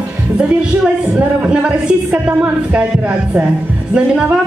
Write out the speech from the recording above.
Завершилась Новороссийско-Таманская операция, знаменовав